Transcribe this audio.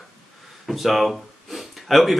So I hope you've